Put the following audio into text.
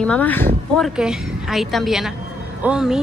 Mi mamá, porque ahí también, oh,